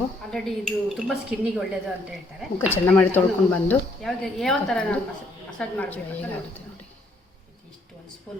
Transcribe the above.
Already ಇದು ತುಂಬ ಸ್ಕಿನ್ನಿಗೆ ಒಳ್ಳೆಯದು ಅಂತ ಹೇಳ್ತಾರೆ. ಮುಖ ಚೆನ್ನಾಗಿ ಮಾಡಿ ತೊಳ್ಕೊಂಡು ಬಂದು ಯಾವ ಯಾವ ಥರ ನಾನು ಮಸಾಜ್ ಮಾಡಬೇಕು ಅಂತ ಹೇಗಾಗುತ್ತೆ ನೋಡಿ. ಇಷ್ಟು ಒಂದು ಸ್ಪೂನ್.